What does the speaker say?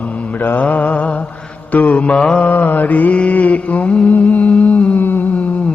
আমরা তোমারি।